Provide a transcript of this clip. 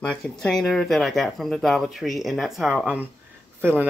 My container that I got from the Dollar Tree, and that's how I'm filling